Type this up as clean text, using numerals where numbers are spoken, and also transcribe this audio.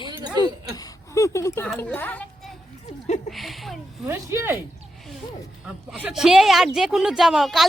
সেই আর যে কোনো জামা। কাল।